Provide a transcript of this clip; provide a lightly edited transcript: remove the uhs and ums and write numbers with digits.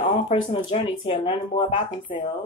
Own personal journeys here, learning more about themselves.